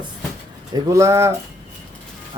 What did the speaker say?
এগুলা।